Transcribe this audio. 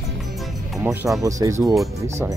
Vou mostrar a vocês o outro, isso aí.